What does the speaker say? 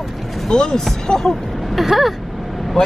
Blue soap.